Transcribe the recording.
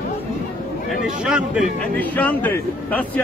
Eine Schande, eine Schande, dass hier.